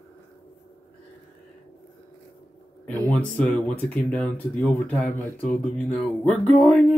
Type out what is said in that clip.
And once it came down to the overtime, I told them, you know, we're going.